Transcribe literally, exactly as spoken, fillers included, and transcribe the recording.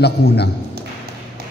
Lacuna.